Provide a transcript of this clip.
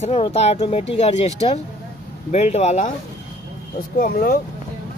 होता है automatic adjuster belt वाला, उसको हम लोग।